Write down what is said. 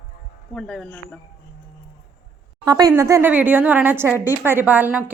പൂണ്ടായി വന്നുണ്ടോ. അപ്പോൾ ഇന്നത്തെ എന്റെ വീഡിയോ എന്ന് പറയുന്നത് ചെടി പരിപാലനമൊക്കെ.